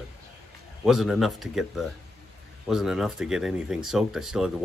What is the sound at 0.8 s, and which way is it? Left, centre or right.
Speech, centre.